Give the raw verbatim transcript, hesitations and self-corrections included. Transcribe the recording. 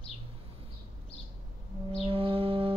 (no speech)